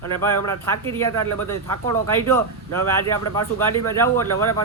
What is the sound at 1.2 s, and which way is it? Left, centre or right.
Speech, right.